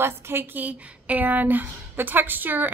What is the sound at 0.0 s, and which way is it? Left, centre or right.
A woman's voice, right.